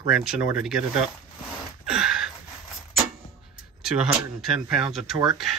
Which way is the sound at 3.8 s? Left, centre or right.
Centre.